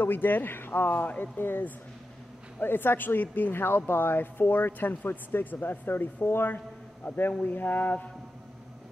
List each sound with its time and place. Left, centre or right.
0.0 s speech: left